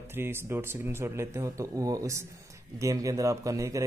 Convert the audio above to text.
3 dot screenshot लेते हो तो वो उस गेम के अंदर आपका नहीं करेगा।